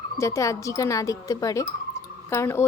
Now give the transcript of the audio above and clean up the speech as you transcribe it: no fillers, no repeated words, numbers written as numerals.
যাতে আদ্রিকা না দেখতে পারে, কারণ ও।